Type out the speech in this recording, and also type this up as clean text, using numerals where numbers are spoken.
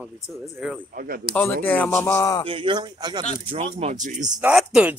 Hungry too. It's early. I got the Hold it down, mama. Yeah, you hear me? I got the drunk munchies. Not the